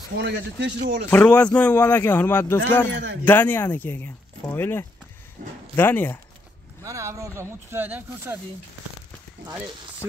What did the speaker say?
Xonagacha tekshirib olasiz. Привозной mol ekan, hurmatli do'stlar. Daniyadan. Daniyaniki ekan. Qoyili. Daniya. Mana Abrorjon, bu tutaydan ko'rsating. Hali.